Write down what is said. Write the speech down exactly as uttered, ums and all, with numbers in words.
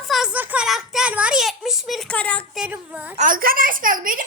Fazla karakter var. yetmiş bir karakterim var. Arkadaşlar, benim